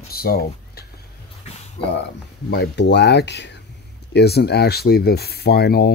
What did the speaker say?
So my black isn't actually the final.